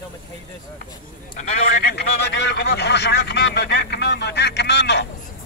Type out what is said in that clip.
أنا وليدي الكمامة ديالكم ما تخرجش بلا كمامه، دير كمامه دير كمامه.